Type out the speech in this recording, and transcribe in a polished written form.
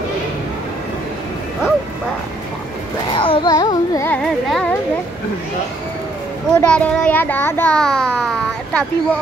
Udah dulu ya, dadah. Tapi.